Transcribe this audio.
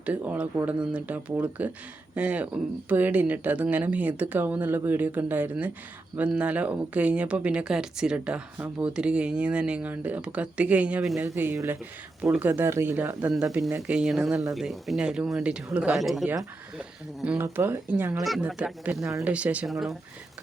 ഓളെ കൂടെ നിന്നിട്ട്. അപ്പോൾ ഓൾക്ക് പേടിയുണ്ട്, അതിങ്ങനെ മേത്തക്കാവും എന്നുള്ള പേടിയൊക്കെ ഉണ്ടായിരുന്നു. അപ്പോൾ ഇന്നലെ കഴിഞ്ഞപ്പോൾ പിന്നെ കരച്ചിലിട്ടാ. അപ്പോൾ ഒത്തിരി കഴിഞ്ഞ് തന്നെ എങ്ങാണ്ട്. അപ്പോൾ കത്തി കഴിഞ്ഞാൽ പിന്നെ അത് കഴിയൂലേ. അപ്പോൾ ഓൾക്കതറിയില്ല ഇതെന്താ പിന്നെ കഴിയണമെന്നുള്ളത്. പിന്നെ അതിലും വേണ്ടിയിട്ട് ഓൾ കരയുക. അപ്പോൾ ഞങ്ങൾ ഇന്നത്തെ പെരുന്നാളിന്റെ വിശേഷങ്ങളും.